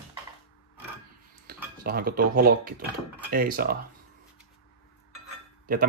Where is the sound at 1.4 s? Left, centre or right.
Right.